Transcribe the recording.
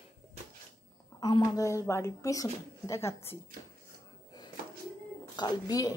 আমাদের বাড়ির পিছনে দেখাচ্ছি, কাল বিয়ে।